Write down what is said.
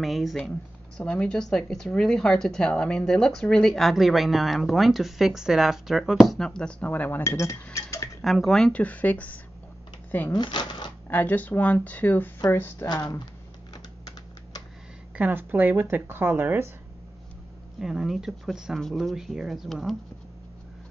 Amazing. So let me just like, it's really hard to tell. I mean, it looks really ugly right now. I'm going to fix it after. Oops, no, that's not what I wanted to do. I'm going to fix things. I just want to first kind of play with the colors. And I need to put some blue here as well.